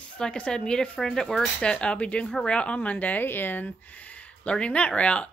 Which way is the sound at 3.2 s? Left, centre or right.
Left.